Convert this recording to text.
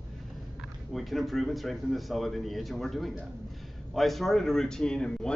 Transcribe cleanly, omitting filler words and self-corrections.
We can improve and strengthen the cell at any age, and we're doing that. Well, I started a routine, and one